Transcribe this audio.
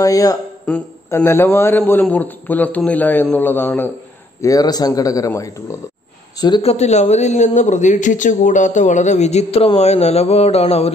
നിലവാരം പോലും പുലർത്തുന്നില്ല എന്നുള്ളതാണ് ഏറെ സങ്കടകരമായിട്ടുള്ളത്. ചുരുക്കത്തിൽ അവരിൽ നിന്ന് പ്രതീക്ഷിച്ചു കൂടാത്ത വളരെ വിചിത്രമായ നിലപാടാണ് അവരിൽ.